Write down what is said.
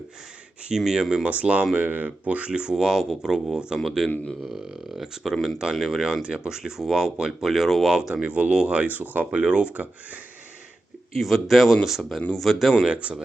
хіміями, маслами, пошліфував, попробував там один експериментальний варіант, я пошліфував, полірував, там і волога, і суха поліровка. І веде воно себе, ну веде воно як себе.